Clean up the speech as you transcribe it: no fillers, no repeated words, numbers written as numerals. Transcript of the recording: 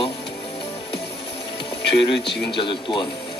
죄를 지은 자들 또한.